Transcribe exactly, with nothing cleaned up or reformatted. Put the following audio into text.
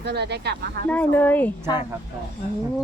ก็เลยได้กลับมาครั้ง ได้เลย ใช่ครับใช่ โอ้